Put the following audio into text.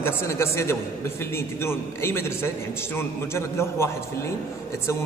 قصينا قص يدوي بالفلين، تقدرون اي مدرسه يعني تشترون مجرد لوح واحد فلين تسوون.